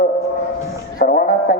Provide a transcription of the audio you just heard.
सर्वांना.